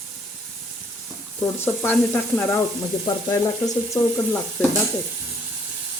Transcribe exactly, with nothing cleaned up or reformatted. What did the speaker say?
थोडंसं पाणी टाकणार आहोत, म्हणजे परतायला कसं चवकन लागतंय ना ते.